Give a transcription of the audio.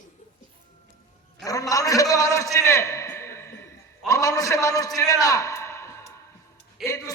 কারণ মানুষে তো মানুষ চিনে, অমানুষে মানুষ চিনে না। এই।